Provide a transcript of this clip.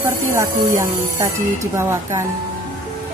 Seperti lagu yang tadi dibawakan.